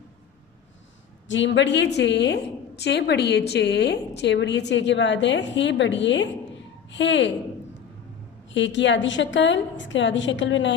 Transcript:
Gym बड़िए चे, चे बड़िए चे, चे बड़िए चे के बाद है हे बड़िए हे। हे की आधी शक्ल, इसके आधी शक्ल बनाए।